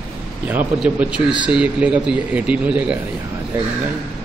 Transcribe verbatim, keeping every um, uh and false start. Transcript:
यहाँ पर जब बच्चों इससे एक लेगा तो ये एटीन हो जाएगा, यहाँ आ जाएगा नाइन।